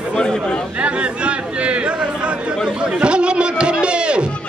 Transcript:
Tala makambo.